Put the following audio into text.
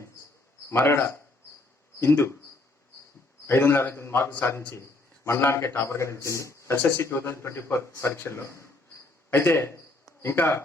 మరగడ ఇందు 569 మార్కులు సాధించి మండలానికే టాపర్గా నిలిచింది SSC 2024 పరీక్షల్లో. అయితే ఇంకా.